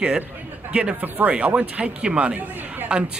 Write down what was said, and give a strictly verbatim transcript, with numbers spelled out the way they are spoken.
It, getting it for free. I won't take your money until